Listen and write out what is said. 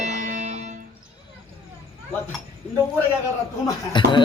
இந்த ஊரை கேட்கற தூமா.